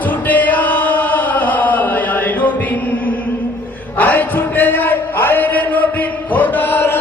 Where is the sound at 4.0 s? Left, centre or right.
Left.